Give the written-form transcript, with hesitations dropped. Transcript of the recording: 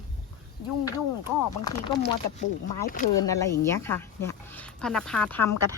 ยุ่งยุ่งก็บางทีก็มัวแต่ปลูกไม้เพลินอะไรอย่างเงี้ยค่ะ เนี่ยพนภาทำกระ